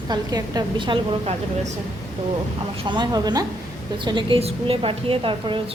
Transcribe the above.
কালকে একটা বিশাল বড় কাজ রয়েছে, তো আমার সময় হবে না। তো ছেলেকে স্কুলে পাঠিয়ে তারপরে হচ্ছে।